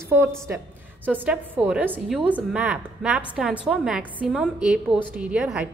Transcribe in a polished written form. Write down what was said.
Fourth step. So step 4 is use MAP. MAP stands for maximum a posterior.